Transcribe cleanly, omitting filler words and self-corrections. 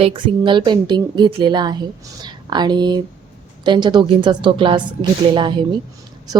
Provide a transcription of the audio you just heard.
एक single painting घेतलेला आहे आणि त्यांच्या दोघींचाच तो क्लास घेतलेला आहे मी. सो.